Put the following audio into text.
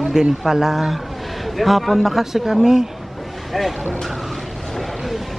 Din pala. Hapon na kasi kami.